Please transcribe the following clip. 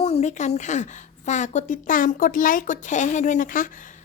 ม่วงด้วยกันค่ะ ฝากกดติดตามกดไลค์กดแชร์ให้ด้วยนะคะ